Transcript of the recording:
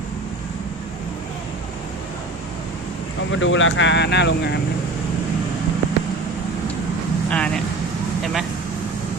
ก็มาดูราคาหน้าโรงงาน เนี่ย เห็นไหม